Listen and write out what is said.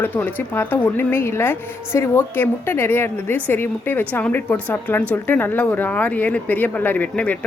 தோணுச்சு. பார்த்தா ஒன்றுமே இல்லை. சரி ஓகே, முட்டை நிறையா இருந்தது. சரி முட்டையை வச்சு ஆம்லேட் போட்டு சாப்பிட்லான்னு சொல்லிட்டு நல்லா ஒரு 6-7 பெரிய பல்லாரி வெட்டினேன்.